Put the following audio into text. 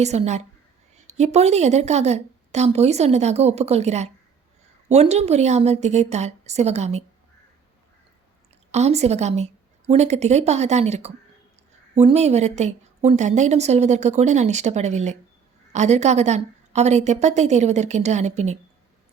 சொன்னார். இப்பொழுது எதற்காக தாம் பொய் சொன்னதாக ஒப்புக்கொள்கிறார்? ஒன்றும் புரியாமல் திகைத்தாள் சிவகாமி. ஆம் சிவகாமி, உனக்கு திகைப்பாகத்தான் இருக்கும். உண்மை விவரத்தை உன் தந்தையிடம் சொல்வதற்கு கூட நான் இஷ்டப்படவில்லை. அதற்காக தான் அவரை தெப்பத்தை தேடுவதற்கென்று அனுப்பினேன்.